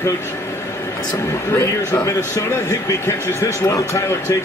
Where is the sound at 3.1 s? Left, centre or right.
Left.